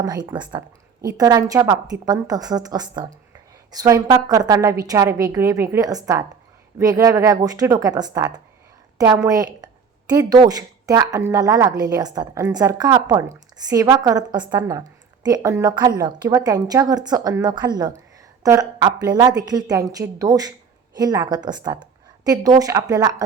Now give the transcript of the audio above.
माहीत नसतात. इतरांच्या बाबतीत पण तसंच असतं. स्वयंपाक करताना विचार वेगळे वेगळे असतात, वेगळ्या वेगळ्या गोष्टी डोक्यात असतात, त्यामुळे ते दोष त्या अन्नाला लागलेले असतात. आणि जर का आपण सेवा करत असताना ते अन्न खाल्लं किंवा त्यांच्या घरचं अन्न खाल्लं तर आपल्याला देखील त्यांचे दोष हे लागत असतात. ते दोष आपल्याला.